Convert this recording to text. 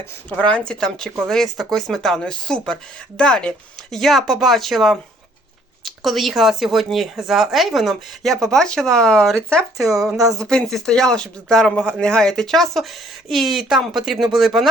Вранці там чи коли з такою сметаною. Супер. Далі я побачила, коли їхала сьогодні за Ейвоном, я побачила рецепт, у нас в зупинці стояла, щоб даром не гаяти часу. І там потрібно були банани.